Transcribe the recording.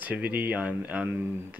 Activity on.